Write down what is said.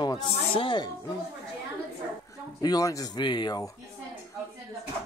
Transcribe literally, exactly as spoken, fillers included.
What to say. If you like this video,